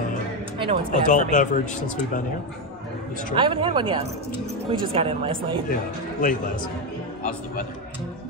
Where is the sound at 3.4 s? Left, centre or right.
Centre.